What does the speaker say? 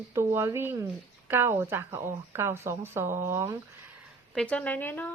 ตัววิ่ง9จ้ะก็ออก922เป็นจังไดแน่นอ